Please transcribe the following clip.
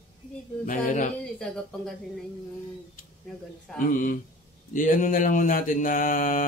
Hindi doon sa Mahirap. amin yun, eh, taga Pangasinan yung nag-ano sa akin. I-ano na lang ho natin na.